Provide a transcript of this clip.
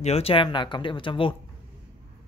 Nhớ cho em là cắm điện 100V.